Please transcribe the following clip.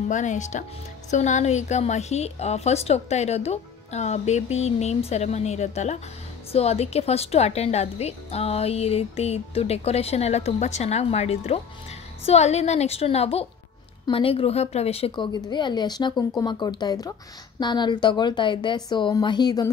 ತುಂಬಾ ಇಷ್ಟ. ಸೊ ನಾನು ಈಗ ಮಹಿ ಫಸ್ಟ್ ಹೋಗ್ತಾ ಇರೋದು baby name ceremony ಇರುತ್ತಲ್ಲ, ಸೊ ಅದಕ್ಕೆ ಫಸ್ಟು ಅಟೆಂಡ್ ಆದ್ವಿ. ಈ ರೀತಿ ಇತ್ತು, ಡೆಕೋರೇಷನ್ ಎಲ್ಲ ತುಂಬ ಚೆನ್ನಾಗಿ ಮಾಡಿದರು. ಸೊ ಅಲ್ಲಿಂದ ನೆಕ್ಸ್ಟು ನಾವು ಮನೆ ಗೃಹ ಪ್ರವೇಶಕ್ಕೆ ಹೋಗಿದ್ವಿ. ಅಲ್ಲಿ ಅರ್ಶಿನ ಕುಂಕುಮ ಕೊಡ್ತಾಯಿದ್ರು, ನಾನು ಅಲ್ಲಿ ತಗೊಳ್ತಾ ಇದ್ದೆ. ಸೊ ಮಹಿ ಇದೊಂದು.